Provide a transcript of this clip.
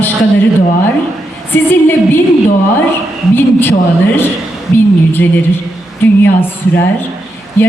Başkaları doğar, sizinle bin doğar, bin çoğalır, bin yücelir. Dünya sürer.